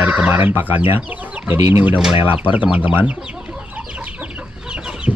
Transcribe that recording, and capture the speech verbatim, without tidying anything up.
Dari kemarin pakannya. Jadi ini udah mulai lapar teman-teman.